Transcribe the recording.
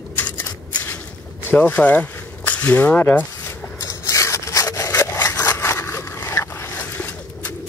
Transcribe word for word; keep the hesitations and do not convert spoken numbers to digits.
So far, nada.